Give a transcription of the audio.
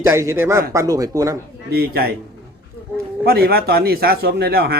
ใจสิได้มาปั้นรูปให้ปู่นำ ดีใจ พอดีว่าตอนนี้สะสมได้แล้ว